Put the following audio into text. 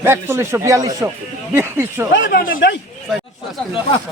4100, 4200, 4200।